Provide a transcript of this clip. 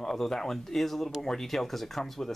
Although that one is a little bit more detailed because it comes with a